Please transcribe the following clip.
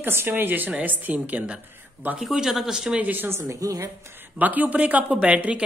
Customization है इस theme के अंदर, बाकी कोई ज्यादा कस्टमाइजेशन नहीं है। बाकी ऊपर एक आपको बैटरी का